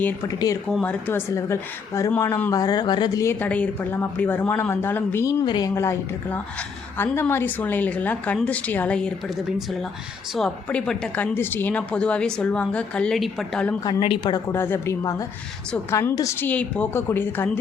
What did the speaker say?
ஏற்பட்டுகிட்டே இருக்கும். மருத்துவ செலவுகள், வருமானம் வர்றதுலேயே தடை ஏற்படலாம். அப்படி வருமானம் வந்தாலும் வீண் விரயங்கள் ஆகிட்டு இருக்கலாம். அந்த மாதிரி சூழ்நிலைகள்லாம் கண் திருஷ்டியால் ஏற்படுது அப்படின்னு சொல்லலாம். ஸோ அப்படிப்பட்ட கண் திருஷ்டி, ஏன்னா பொதுவாகவே சொல்லுவாங்க கல்லடி பட்டாலும் கண்ணடி படக்கூடாது அப்படிம்பாங்க. ஸோ கண் திருஷ்டியை போக்கக்கூடியது, கண்.